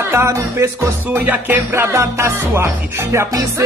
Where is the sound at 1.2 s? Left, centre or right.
Right.